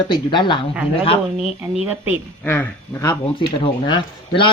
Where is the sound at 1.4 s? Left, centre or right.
Centre.